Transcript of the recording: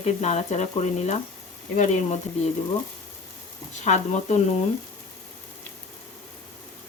নাড়াচাড়া করে নিলাম। এবার এর মধ্যে দিয়ে দেব স্বাদ মতো নুন।